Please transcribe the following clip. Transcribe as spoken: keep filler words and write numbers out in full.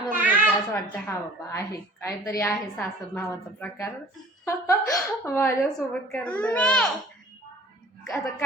आनंद होतो, असं वाटतं हा बाबा आहे काहीतरी आहे सासर नावाचा प्रकार माझ्यासोबत, कारण आता.